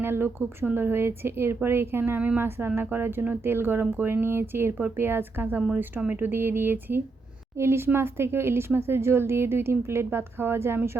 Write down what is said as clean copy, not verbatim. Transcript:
Look খুব সুন্দর হয়েছে। এরপরে এখানে আমি মাছ রান্না করার জন্য তেল গরম করে নিয়েছি। এরপর পেঁয়াজ, কাঁচামরিচ, টমেটো দিয়ে দিয়েছি। ইলিশ মাছ থেকেও ইলিশ মাছের ঝোল দিয়ে 2-3 প্লেট ভাত খাওয়া যায়। আমি।